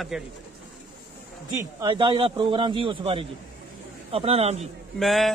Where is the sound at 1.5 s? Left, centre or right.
Centre.